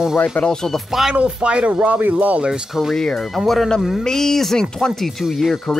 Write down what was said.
Own right, but also the final fight of Robbie Lawler's career. And what an amazing 22-year career.